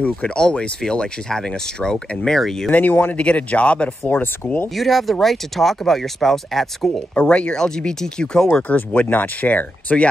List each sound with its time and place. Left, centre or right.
0.4 s speech: centre
2.7 s speech: left
3.2 s speech: centre
4.1 s speech: left
4.7 s speech: centre
7.2 s speech: centre
8.6 s speech: left